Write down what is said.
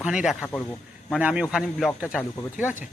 ওখানেই দেখা করব, মানে আমি ওখানে ব্লগটা চালু করবো, ঠিক আছে?